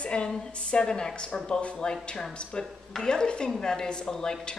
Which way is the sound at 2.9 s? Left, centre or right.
Centre.